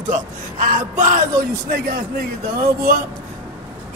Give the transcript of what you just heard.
Up. I advise all you snake ass niggas, huh, boy?